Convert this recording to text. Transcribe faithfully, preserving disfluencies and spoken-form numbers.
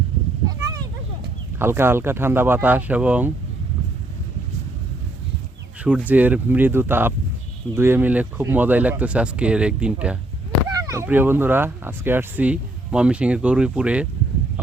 হালকা হালকা ঠান্ডা বাতাস এবং সূর্যের মৃদু তাপ দুয়ে মিলে খুব মজাই লাগতেছে আজকের একদিনটা। তো প্রিয় বন্ধুরা, আজকে আসছি ময়মনসিংহের গৌরীপুরে।